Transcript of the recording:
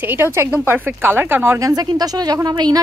এটা হচ্ছে একদম পারফেক্ট কালার, কারণ অর্গানজা কিন্তু আসলে যখন আমরা ইনার